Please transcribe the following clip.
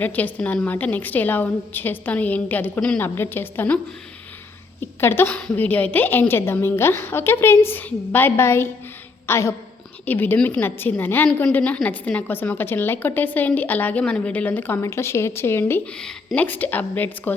చేస్తున్నాను అనమాట. నెక్స్ట్ ఎలా చేస్తాను ఏంటి అది కూడా నేను అప్డేట్ చేస్తాను. ఇక్కడితో వీడియో అయితే ఎండ్ చేద్దాం ఇంకా. Okay friends, bye bye. I hope ఈ వీడియో మీకు నచ్చిందని అనుకుంటున్నా. నచ్చితే నా కోసం ఒక చిన్న లైక్ కొట్టేసేయండి. అలాగే మన వీడియోలో కామెంట్లో షేర్ చేయండి. నెక్స్ట్ అప్డేట్స్ కోసం.